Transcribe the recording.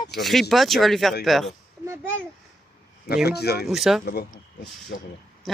Crie pas, tu vas lui faire peur. Ma belle. Mais où? Où ça? Là-bas.